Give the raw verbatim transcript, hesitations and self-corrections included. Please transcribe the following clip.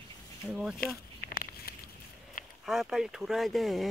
잘 먹었어? 아, 빨리 돌아야 돼.